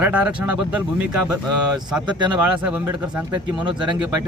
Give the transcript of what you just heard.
मराठा आरक्षणाबद्दल भूमिका सातत्यानं बाळासाहेब आंबेडकर सांगतात की मनोज जरांगे पाटील.